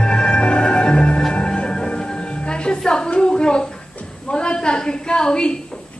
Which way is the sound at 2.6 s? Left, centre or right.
Left.